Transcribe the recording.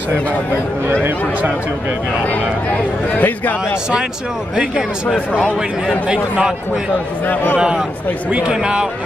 Say about the effort Science Hill gave y'all tonight. He's got Science Hill, they gave us an effort all the way to the end. They did not quit. But we came out.